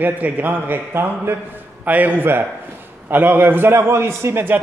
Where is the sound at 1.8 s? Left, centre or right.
Right.